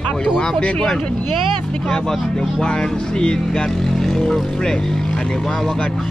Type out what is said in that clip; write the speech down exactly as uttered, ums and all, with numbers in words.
Oh, you want big one? Yes, because Yeah, but the one seed got more flesh, and the one what got.